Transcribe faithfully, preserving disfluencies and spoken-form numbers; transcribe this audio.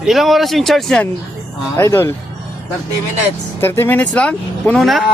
Ilang oras yung charge niyan, Idol? thirty minutes. thirty minutes lang? Puno na?